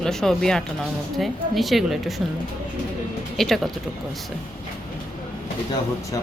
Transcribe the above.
সবই আটানোর মধ্যে, নিচেরগুলো একটু সুন্দর। এটা কতটুকু আছে? এটা হচ্ছে।